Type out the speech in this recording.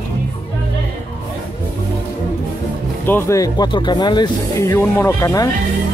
Dos de 4 canales y un monocanal.